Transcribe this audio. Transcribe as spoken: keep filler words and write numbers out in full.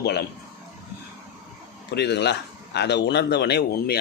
பலம். புரியுதுங்களா? அதை உணர்ந்தவனே உண்மையான.